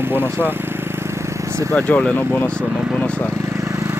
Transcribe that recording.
Bon nan sa. Se pa djòlè non, bon nan sa, non bon nan sa.